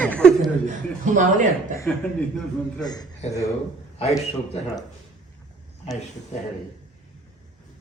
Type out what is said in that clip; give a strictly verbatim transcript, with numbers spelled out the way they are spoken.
ಮಾವನೇ ಅಂತ. ಇದು ಆಯುಷ್ ಸೂಕ್ತ ಹೇಳ, ಆಯುಷ್ ಸೂಕ್ತ ಹೇಳಿ.